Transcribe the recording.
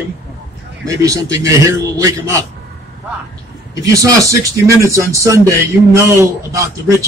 Maybe something they hear will wake them up. If you saw 60 Minutes on Sunday, you know about the rich.